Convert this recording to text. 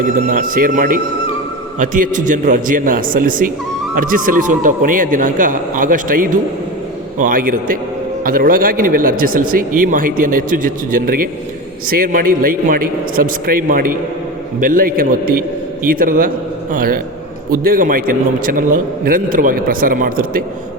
ಇದನ್ನು ಶೇರ್ ಮಾಡಿ, ಅತಿ ಹೆಚ್ಚು ಜನರು ಅರ್ಜಿಯನ್ನು ಸಲ್ಲಿಸಿ. ಅರ್ಜಿ ಸಲ್ಲಿಸುವಂಥ ಕೊನೆಯ ದಿನಾಂಕ ಆಗಸ್ಟ್ 5 ಆಗಿರುತ್ತೆ. ಅದರೊಳಗಾಗಿ ನೀವೆಲ್ಲ ಅರ್ಜಿ ಸಲ್ಲಿಸಿ. ಈ ಮಾಹಿತಿಯನ್ನು ಹೆಚ್ಚು ಹೆಚ್ಚು ಜನರಿಗೆ ಶೇರ್ ಮಾಡಿ, ಲೈಕ್ ಮಾಡಿ, ಸಬ್ಸ್ಕ್ರೈಬ್ ಮಾಡಿ, ಬೆಲ್ ಐಕನ್ ಒತ್ತಿ. ಈ ಥರದ ಉದ್ಯೋಗ ಮಾಹಿತಿಯನ್ನು ನಮ್ಮ ಚಾನಲ್ ನಿರಂತರವಾಗಿ ಪ್ರಸಾರ ಮಾಡ್ತಿರುತ್ತೆ.